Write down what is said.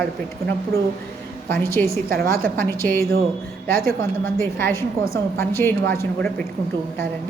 పెట్టుకున్నప్పుడు పనిచేసి తర్వాత పని చేయదు, లేకపోతే కొంతమంది ఫ్యాషన్ కోసం పనిచేయని వాచ్ని కూడా పెట్టుకుంటూ ఉంటారండి.